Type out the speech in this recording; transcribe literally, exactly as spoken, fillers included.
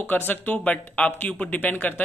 कर सकते हो, बट आपके ऊपर डिपेंड करता है।